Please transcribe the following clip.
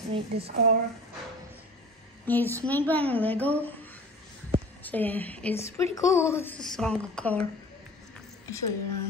Made this car. It's made by Lego. So yeah, it's pretty cool. It's a song car. I'll show you around.